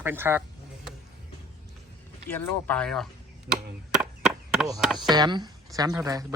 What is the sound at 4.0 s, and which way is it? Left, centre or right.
Wood, centre.